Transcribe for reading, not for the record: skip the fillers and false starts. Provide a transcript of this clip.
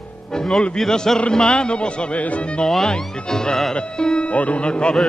No olvides, hermano, vos sabés, no hay que jugar por una cabeza.